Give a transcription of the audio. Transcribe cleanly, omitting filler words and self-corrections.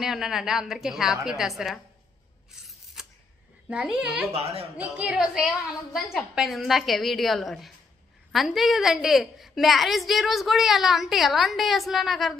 ఉన్నానండి. అందరికీ హ్యాపీ దసరా. నాని, నీకు ఈరోజు ఏం అనొద్దని చెప్పాను ఇందాకే వీడియోలో, అంతే కదండి. మ్యారేజ్ డే రోజు కూడా ఎలా అంటే ఎలా అండి అసలు నాకు అర్థం.